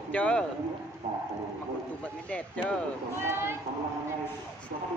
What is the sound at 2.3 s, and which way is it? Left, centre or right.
Speech, centre.